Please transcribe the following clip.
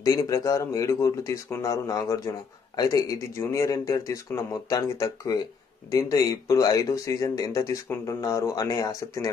దీని ప్రకారం 7 కోట్లు తీసుకున్నారు నాగార్జున. అయితే ఇది జూనియర్ ఎన్టీఆర్ తీసుకున్న మొత్తానికి తక్కువే. దీంతో ఇప్పుడు ఐదో సీజన్ ఎంత తీసుకుంటున్నారు అనే ఆసక్తి.